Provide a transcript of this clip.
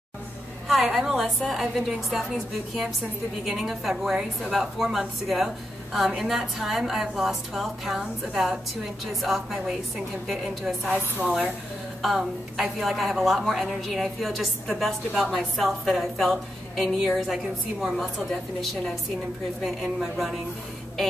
Hi, I'm Alyssa. I've been doing Stephanie's boot camp since the beginning of February, so about 4 months ago. In that time, I've lost 12 pounds, about 2 inches off my waist, and can fit into a size smaller. I feel like I have a lot more energy, and I feel just the best about myself that I felt in years. I can see more muscle definition. I've seen improvement in my running.